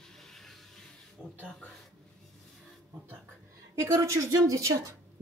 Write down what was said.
Вот так. Вот так. И, короче, ждем, девчат.